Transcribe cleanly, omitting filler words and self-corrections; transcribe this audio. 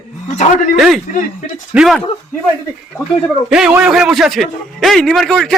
এই নিবান, ক্ষতি হয়ে যাবে। এই ওই ওখানে বসে আছে। এই নিবানকে ওই।